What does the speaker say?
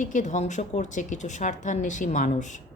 ধ্বংস করছে কিছু স্বার্থান্বেষী মানুষ।